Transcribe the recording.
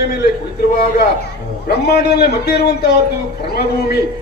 ಮೇಲೆ ಕುಳಿತಿರುವಾಗ ಬ್ರಹ್ಮಾಂಡದಲ್ಲಿ ಮಧ್ಯೆ ಇರುವಂತಹದ್ದು ಕರ್ಮಭೂಮಿ.